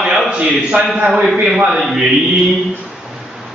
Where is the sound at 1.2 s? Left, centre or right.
Centre.